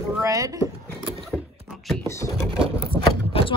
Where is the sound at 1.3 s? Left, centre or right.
Centre.